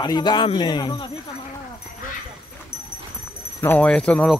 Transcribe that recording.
Barbaridad, men. No, esto no lo